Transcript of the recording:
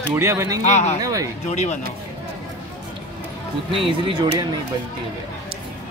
जोड़ियाँ बनेंगी नहीं ना भाई। जोड़ी बनाओ। उतनी इजीली जोड़ियाँ नहीं बनती है भाई।